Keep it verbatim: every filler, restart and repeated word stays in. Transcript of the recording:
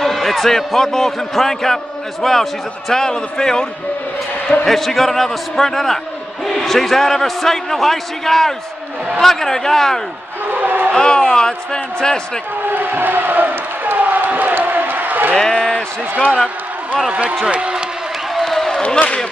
Let's see if Podmore can crank up as well. She's at the tail of the field. Has she got another sprint in her? She's out of her seat and away she goes. Look at her go. Oh, it's fantastic. Yeah, she's got it. What a victory. Olivia.